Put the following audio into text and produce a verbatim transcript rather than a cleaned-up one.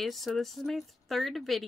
So this is my third video.